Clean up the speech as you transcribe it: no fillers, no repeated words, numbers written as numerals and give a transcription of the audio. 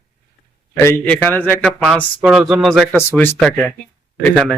এই এখানে যে একটা পাঞ্চ করার জন্য যে একটা সুইচ থাকে এখানে।